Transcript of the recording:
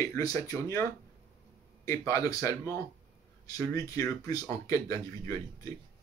Le saturnien est paradoxalement celui qui est le plus en quête d'individualité.